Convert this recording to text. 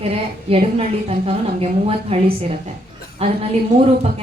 ಕೆರೆ ಯಡಗನಹಳ್ಳಿ ತನಕನೂ ನಮಗೆ 30 ಹಳ್ಳಿ ಸೇರುತ್ತೆ. ಅದರಲ್ಲಿ 3.